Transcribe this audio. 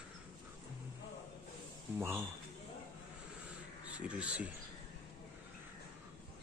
Maha Shri Shri.